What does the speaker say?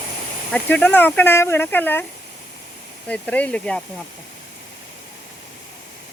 അച്ചൂട്ടൻ നോക്കണേ, വീണക്കല്ലേ. ഇത്രയേ ഉള്ളൂ ഗ്യാപ്പ് മൊത്തം.